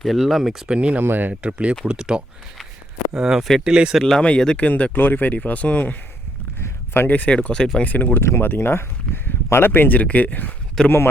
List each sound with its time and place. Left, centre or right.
0.0 s speech: centre
0.7 s speech: right
1.0 s speech: right
1.3 s speech: centre
4.2 s speech: centre
4.6 s speech: left
6.6 s a sound: left
7.1 s speech: left
7.9 s speech: left
8.2 s speech: left
10.8 s speech: left